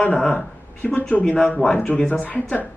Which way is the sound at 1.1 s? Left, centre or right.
Left.